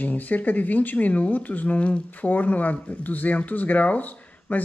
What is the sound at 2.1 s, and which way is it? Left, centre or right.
Speech, left.